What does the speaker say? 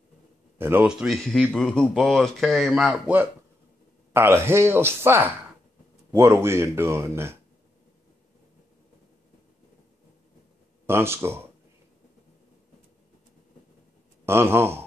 And those three Hebrew boys came out what? Out of hell's fire. What are we enduring now? Unscorched. Unharmed.